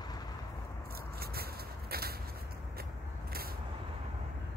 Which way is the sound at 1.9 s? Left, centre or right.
Right.